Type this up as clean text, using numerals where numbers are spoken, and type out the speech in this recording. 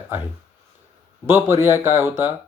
आहे. ब पर्याय काय होता?